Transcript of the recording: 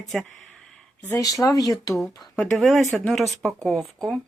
Зайшла в YouTube, подивилась одну розпаковку.